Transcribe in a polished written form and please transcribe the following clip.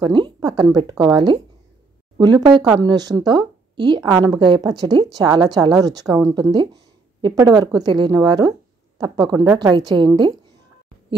కొని పక్కన పెట్టుకోవాలి. ఉల్లిపాయ కాంబినేషన్తో ఈ ఆనపకాయ పచ్చడి చాలా చాలా రుచిగా ఉంటుంది. ఇప్పటి వరకు తెలియని వారు తప్పకుండా ట్రై చేయండి.